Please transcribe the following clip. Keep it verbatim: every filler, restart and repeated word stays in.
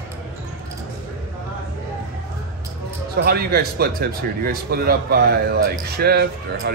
So how do you guys split tips here? Do you guys split it up by like shift, or how do